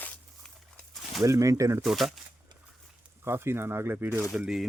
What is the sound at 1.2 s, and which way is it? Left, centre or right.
Speech, right.